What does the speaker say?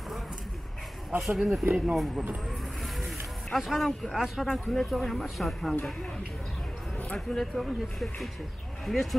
Особенно перед Новым годом. Աշխատանք չունեցողի համար շատ թանկ է։ Բայց ունեցողին հեչ պետք չէ։ Ես։